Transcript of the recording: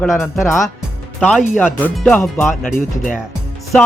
ನಂತರ ತಾಯಿಯ ದೊಡ್ಡ ಹಬ್ಬ ನಡೆಯುತ್ತಿದೆ.